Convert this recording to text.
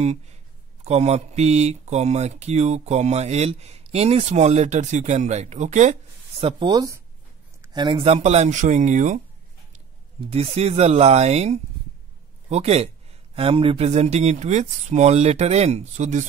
M, comma P, comma Q, comma L, any small letters you can write. Okay, suppose an example I am showing you. This is a line. Okay, I am representing it with small letter n. So this